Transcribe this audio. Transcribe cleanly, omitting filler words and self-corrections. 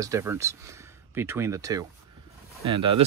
Difference between the two. And this